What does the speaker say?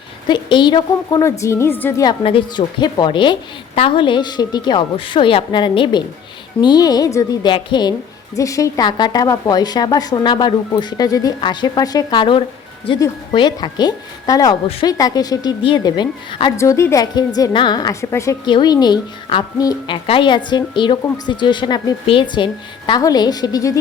তো এই রকম কোনো জিনিস যদি আপনাদের চোখে পড়ে তাহলে সেটিকে অবশ্যই আপনারা নেবেন। নিয়ে যদি দেখেন যে সেই টাকাটা বা পয়সা বা সোনা বা রূপো সেটা যদি আশেপাশে কারোর যদি হয়ে থাকে তাহলে অবশ্যই তাকে সেটি দিয়ে দেবেন। আর যদি দেখেন যে না, আশেপাশে কেউই নেই, আপনি একাই আছেন, এইরকম সিচুয়েশান আপনি পেয়েছেন, তাহলে সেটি যদি